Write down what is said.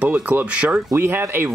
Bullet Club shirt. We have a